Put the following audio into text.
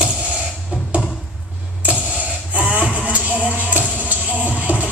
I can let you have, I can let you have.